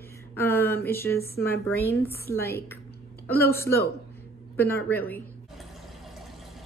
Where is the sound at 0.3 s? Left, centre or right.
Centre.